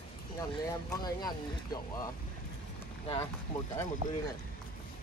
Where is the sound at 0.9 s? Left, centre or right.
Centre.